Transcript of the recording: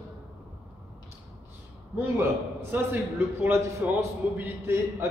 Donc voilà, ça c'est pour la différence mobilité.